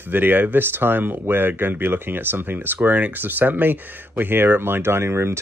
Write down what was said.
Video. This time we're going to be looking at something that Square Enix have sent me. We're here at my dining room.